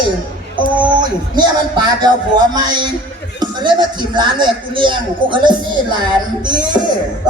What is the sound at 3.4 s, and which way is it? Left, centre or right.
A man's voice, centre.